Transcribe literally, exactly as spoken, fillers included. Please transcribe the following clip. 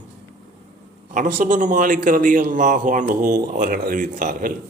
அனஸ் இப்னு மாலிக் ரலியல்லாஹு அன்ஹு அவர்கள் அறிவித்தார்கள்.